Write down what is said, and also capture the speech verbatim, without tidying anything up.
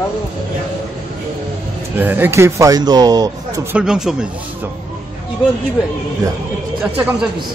네, 엔케이 파인더 좀 설명 좀 해주시죠. 이건 이거예요. 이거. 예. 짝감잡이.